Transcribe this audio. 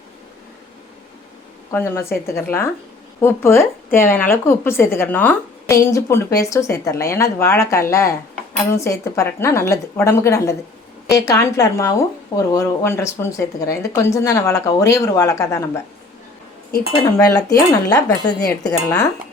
கொஞ்சமாக சேர்த்துக்கிறலாம். உப்பு தேவையான அளவுக்கு உப்பு சேர்த்துக்கிறணும். இஞ்சி பூண்டு பேஸ்ட்டும் சேர்த்துடலாம். ஏன்னா அது வாழைக்காயில், அதுவும் சேர்த்து பரட்டினா நல்லது, உடம்புக்கு நல்லது. கார்ன்ஃப்ளவர் மாவும் ஒரு 1.5 ஸ்பூன் சேர்த்துக்கிறேன். இது கொஞ்சம் தானே வாழைக்காய், ஒரே ஒரு வாழைக்காய் தான் நம்ம. இப்போ நம்ம எல்லாத்தையும் நல்லா பிசைஞ்சு எடுத்துக்கிறலாம்.